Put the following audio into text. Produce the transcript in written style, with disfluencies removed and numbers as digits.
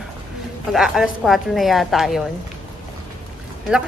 Mag-aalas 4 na yata yon. Lakas.